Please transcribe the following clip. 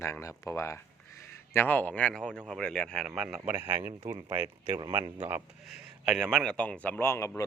ถังนะครับ เพราะว่ายามเราออกงานเรายังบ่ได้แล่นหาน้ำมันเนาะบ่ได้หาเงินทุนไปเติมน้ำมันเนาะครับ อันนี้น้ำมันก็ต้องสำรองกับรถ